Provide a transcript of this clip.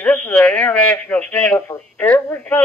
This is an international standard for every